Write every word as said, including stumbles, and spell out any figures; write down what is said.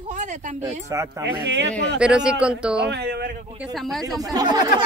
Jode también. Exactamente. Pero sí contó. Que Samuel se enfermó.